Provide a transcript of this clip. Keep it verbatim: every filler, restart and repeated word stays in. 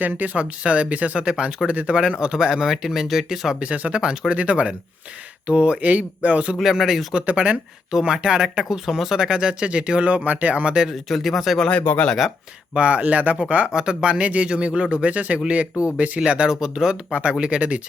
সব বিষের সাথে পাঞ্চ করে দিতে পারেন, অথবা অ্যামামেকটিন বেনজোয়েটটি সব বিষের সাথে পাঞ্চ করে দিতে পারেন। তো এই ওষুধগুলি আপনারা ইউজ করতে পারেন। তো মাঠে আর একটা খুব সমস্যা দেখা যাচ্ছে, যেটি হলো মাঠে আমাদের চলতি ভাষায় বলা হয় বগা লাগা বা লেদা পোকা, অর্থাৎ বানে যে জমিগুলো ডুবেছে সেগুলি একটু বেশি লেদার উপদ্রব, পাতাগুলি কেটে দিচ্ছে।